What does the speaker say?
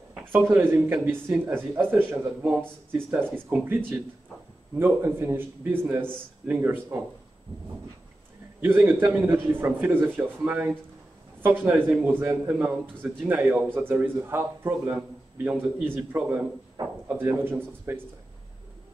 Functionalism can be seen as the assertion that once this task is completed, no unfinished business lingers on. Using a terminology from philosophy of mind, functionalism will then amount to the denial that there is a hard problem beyond the easy problem of the emergence of spacetime.